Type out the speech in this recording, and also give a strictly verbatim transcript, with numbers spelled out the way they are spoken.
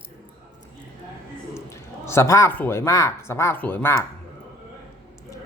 สภาพสวยมาก สภาพสวยมาก